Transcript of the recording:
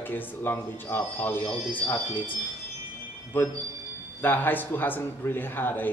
Is Long Beach Poly, all these athletes, but the high school hasn't really had a